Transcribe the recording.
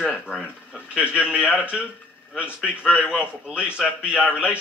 Brian. The kid's giving me attitude. Doesn't speak very well for police FBI relations.